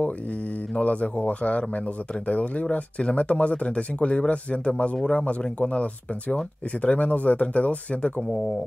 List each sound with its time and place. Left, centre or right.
0.7 s speech: left